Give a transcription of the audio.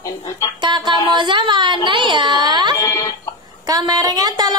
Kakak Moza mana ya? Kameranya.